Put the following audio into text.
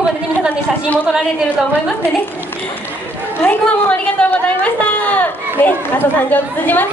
までね、皆さんね、写真も撮られてると思いますんでね。はい、くまモンありがとうございました。ね、阿蘇山上つつじ。